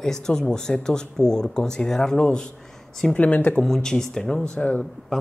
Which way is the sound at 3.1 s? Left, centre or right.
Left.